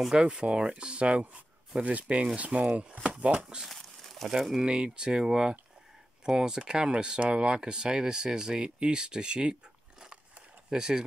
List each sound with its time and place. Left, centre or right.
0.1 s speech: right
3.6 s crumpling: centre
4.6 s speech: right